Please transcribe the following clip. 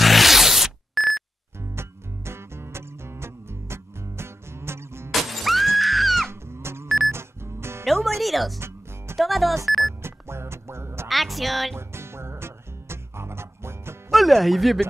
No hubo heridos. Toma dos. Acción. Hola y bienvenidos.